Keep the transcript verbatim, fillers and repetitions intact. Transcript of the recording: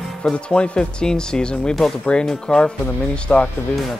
For the twenty fifteen season, we built a brand new car for the mini stock division at